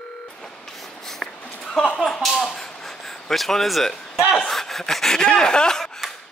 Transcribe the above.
Which one is it? Yes! Yes!